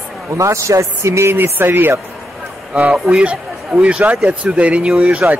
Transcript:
У нас сейчас семейный совет. Уезжать отсюда или не уезжать?